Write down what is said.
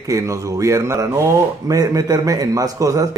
Que nos gobierna. Para no meterme en más cosas.